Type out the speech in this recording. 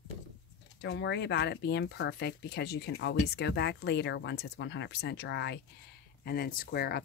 Don't worry about it being perfect because you can always go back later once it's 100% dry and then square up.